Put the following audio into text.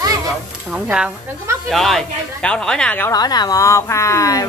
Không sao. Rồi, gạo thổi nè, gạo thổi nè, 1 2.